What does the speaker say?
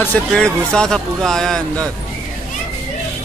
से पेड़ घुसा था, पूरा आया है अंदर।